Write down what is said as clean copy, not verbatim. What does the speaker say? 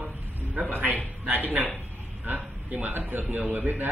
Rất là hay, đa chức năng đó, nhưng mà ít được nhiều người biết đến.